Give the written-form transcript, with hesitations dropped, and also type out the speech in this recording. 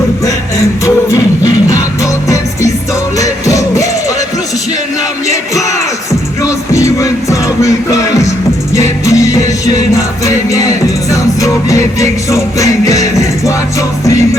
BMW, a potem z pistoletu. Ale proszę się na mnie patrz! Rozbiłem cały bank. Nie piję się na fejmie, sam zrobię większą pęgę. Płaczą streamerzy.